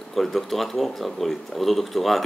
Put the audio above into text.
Call it doctorate work, how call it? עבודות דוקטורט.